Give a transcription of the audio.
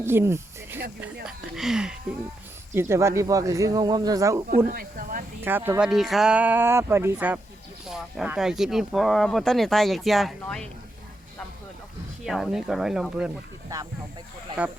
กิน กินแต่วัดดีพอก็คืองงๆสาวๆอุ่น ครับ สวัสดีครับสวัสดีครับ ถ่ายคลิปอีพอบ่ทันได้ถ่ายจากเที่ย น้อย ลำเพลิน Official อันนี้ก็น้อยลำเพลิน กดติดตามเขาไปกดไลค์ ครับ